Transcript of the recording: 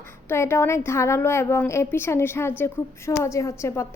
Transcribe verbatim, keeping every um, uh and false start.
তো এটা অনেক ধারালো এবং এই পিছানির সাহায্যে খুব সহজে হচ্ছে ভর্তা।